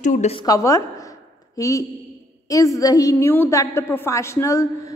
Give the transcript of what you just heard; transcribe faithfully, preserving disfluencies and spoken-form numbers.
To discover. He is he knew that the professional.